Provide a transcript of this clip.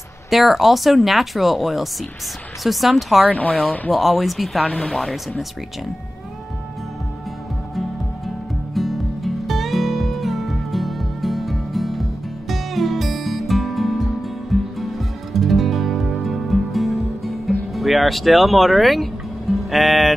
There are also natural oil seeps, so some tar and oil will always be found in the waters in this region. We are still motoring, and